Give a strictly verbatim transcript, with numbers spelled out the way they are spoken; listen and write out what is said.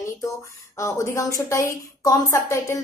তো অধিকাংশটাই কম সাবটাইটেল।